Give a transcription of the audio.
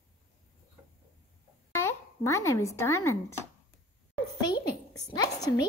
Hi, my name is Diamond. I'm Phoenix. Nice to meet